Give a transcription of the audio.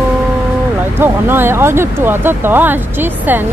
Lại thọ nó ở như chùa to to chỉ sen.